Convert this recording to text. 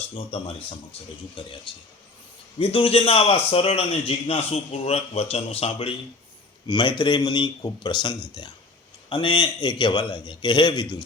પ્રશ્નો તમારી સમક્ષ રજૂ કર્યા છે. વિદુરજીના આવા સરળ અને જિજ્ઞાસુપૂર્વક વચનો સાંભળી મૈત્રેય મુનિ ખૂબ પ્રસન્ન થયા અને એ કહેવા લાગ્યા કે હે વિદુર.